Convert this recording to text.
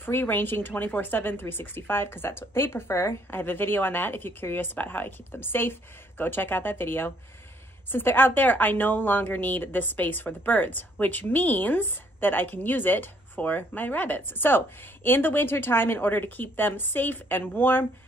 Free ranging 24/7, 365, because that's what they prefer. I have a video on that. If you're curious about how I keep them safe, go check out that video. Since they're out there, I no longer need this space for the birds, which means that I can use it for my rabbits. So in the winter time, in order to keep them safe and warm,